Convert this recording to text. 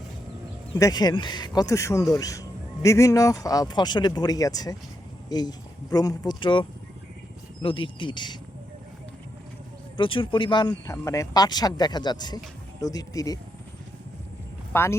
দেখেন কত সুন্দর বিভিন্ন ফসলে ভরে গেছে এই ব্রহ্মপুত্র নদীর তীর। প্রচুর পরিমাণ মানে পাট শাক দেখা যাচ্ছে নদীর তীরে। পানি।